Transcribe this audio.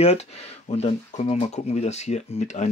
Und dann können wir mal gucken, wie das hier mit einem